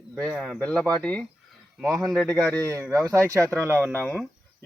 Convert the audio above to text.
బిల్లపాటి మోహన్ రెడ్డి గారి వ్యవసాయ క్షేత్రంలో ఉన్నాము.